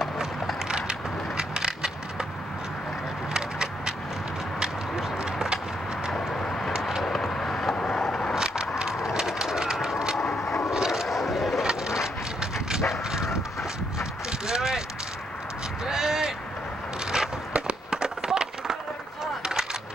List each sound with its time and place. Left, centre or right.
0.7 s crushing: right
3.3 s a sound: centre
6.3 s vehicle: centre
7.0 s vehicle: centre
7.9 s skateboard: centre
8.4 s a sound: centre
9.1 s train: centre
10.1 s vehicle: centre
10.7 s vehicle: centre
11.1 s vehicle: centre
11.6 s dog: centre
14.4 s a sound: centre
15.8 s a sound: centre